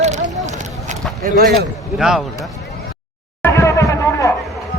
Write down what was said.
ಯಾವ?